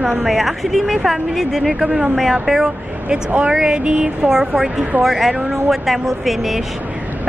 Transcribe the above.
Mamaya. Actually, may family dinner kami mamaya, pero it's already 4:44. I don't know what time we'll finish.